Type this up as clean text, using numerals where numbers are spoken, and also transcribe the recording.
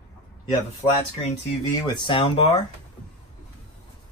You have a flat screen TV with soundbar.